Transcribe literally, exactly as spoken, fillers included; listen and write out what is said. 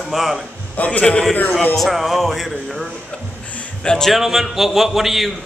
Molly. Uptown Uptown Hard hitter, you heard? Now, gentlemen, what what what are you?